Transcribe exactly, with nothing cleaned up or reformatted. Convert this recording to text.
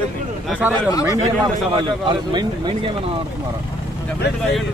Sir, mind game ఆడుతున్నారు వాళ్ళు. Mind mind game ఆడుతున్నారు. డెఫినెట్గా.